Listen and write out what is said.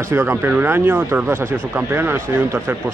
Ha sido campeón un año, otros dos ha sido subcampeón, ha sido un tercer puesto.